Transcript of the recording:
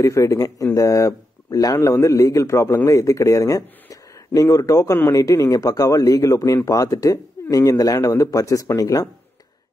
வெரிஃபைடுங்க. இந்த லேண்டில் வந்து லீகல் ப்ராப்ளங்களே எதுவும் கிடையாதுங்க. நீங்கள் ஒரு டோக்கன் பண்ணிவிட்டு நீங்கள் பக்காவாக லீகல் ஒப்பீனியன் பார்த்துட்டு நீங்கள் இந்த லேண்டை வந்து பர்ச்சேஸ் பண்ணிக்கலாம்.